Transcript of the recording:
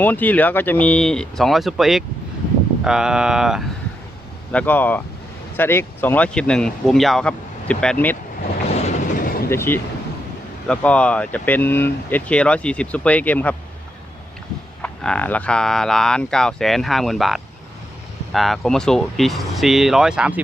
นู้นที่เหลือก็จะมี 200 Super X แล้วก็ ZX 200-1บูมยาวครับ 18 เมตร ฮิตาชิ แล้วก็จะเป็น SK 140 Super XM ครับ ราคา1,950,000 บาท โคมาสุ PC 130